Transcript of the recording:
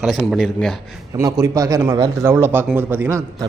Collection பண்ணியிருக்குங்க. எப்படின்னா குறிப்பாக நம்ம வேர்ல்டு லெவலில் பார்க்கும்போது பார்த்திங்கன்னா.